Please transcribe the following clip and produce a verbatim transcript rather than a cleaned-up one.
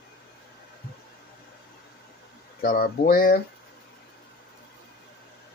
Got our blend.